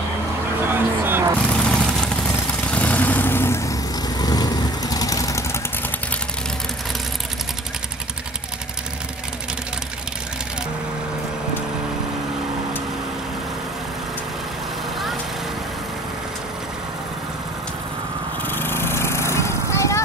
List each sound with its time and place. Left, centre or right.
0.7 s vehicle: right
1.4 s vehicle: centre; by 3.7 s left
4.2 s vehicle: left
18.4 s lawn mower: left